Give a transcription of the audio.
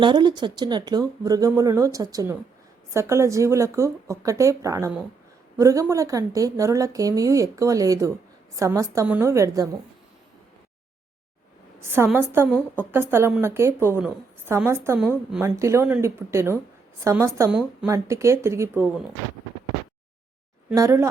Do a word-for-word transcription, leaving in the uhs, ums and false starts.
నరులు చచ్చునట్లు మృగములును చచ్చును. సకల జీవులకు ఒక్కటే ప్రాణము. మృగముల కంటె నరులకేమియు ఎక్కువ లేదు. సమస్తమును వ్యర్థము. సమస్తము ఒక్క స్థలమునకే పోవును. సమస్తము మంటిలో నుండి పుట్టెను, సమస్తము మంటికే తిరిగిపోవును. నరుల.